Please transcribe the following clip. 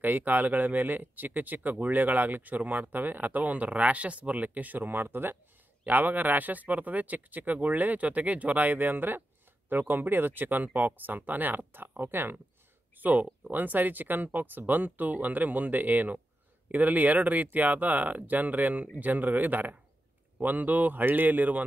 ಕೈ ಕಾಲುಗಳ ಮೇಲೆ ಚಿಕ್ಕ ಚಿಕ್ಕ ಗುಳ್ಳೆಗಳಾಗಲಿಕ್ಕೆ ಶುರು ಮಾಡ್ತವೆ ಅಥವಾ ಒಂದು ರ್ಯಾಷಸ್ ಬರಲಿಕ್ಕೆ ಶುರು ಮಾಡ್ತದೆ. ಯಾವಾಗ ರ್ಯಾಷಸ್ ಬರ್ತದೆ, ಚಿಕ್ಕ ಚಿಕ್ಕ ಗುಳ್ಳೆ ಜೊತೆಗೆ ಜ್ವರ ಇದೆ ಅಂದರೆ ತಿಳ್ಕೊಂಬಿಡಿ ಅದು ಚಿಕನ್ ಪಾಕ್ಸ್ ಅಂತಾನೆ ಅರ್ಥ. ಓಕೆ, ಸೊ ಒಂದ್ಸಾರಿ ಚಿಕನ್ ಪಾಕ್ಸ್ ಬಂತು ಅಂದರೆ ಮುಂದೆ ಏನು? ಇದರಲ್ಲಿ ಎರಡು ರೀತಿಯಾದ ಜನರು ಇದ್ದಾರೆ. ಒಂದು ಹಳ್ಳಿಯಲ್ಲಿರುವಂಥ.